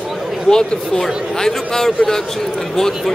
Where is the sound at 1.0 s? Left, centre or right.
Centre.